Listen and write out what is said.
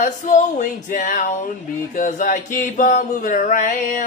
Slowing down because I keep on moving around.